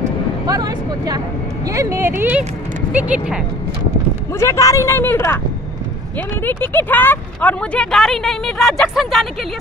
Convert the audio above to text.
पर इसको क्या है, ये मेरी टिकट है, मुझे गाड़ी नहीं मिल रहा। ये मेरी टिकट है और मुझे गाड़ी नहीं मिल रहा जंक्शन जाने के लिए।